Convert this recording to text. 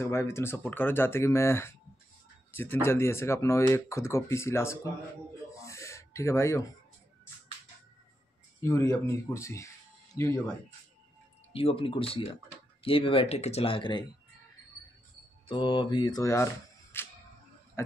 भाई इतना सपोर्ट करो जाते कि मैं जितनी जल्दी हो सके अपना एक खुद को पीसी ला सकूँ। ठीक है भाई। यू रही अपनी कुर्सी, यू ये भाई, यू अपनी कुर्सी है, यही पे बैठ के चलाया करे। तो अभी तो यार।